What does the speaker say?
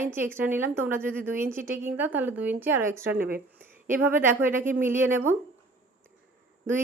ইঞ্চি extra নিলাম। তোমরা যদি 2 ইঞ্চি টেকিং দাও তাহলে 2 ইঞ্চি আরও এক্সট্রা নেবে। এভাবে দেখো এটাকে মিলিয়ে নেব। 2।